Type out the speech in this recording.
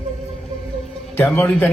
Danfonir.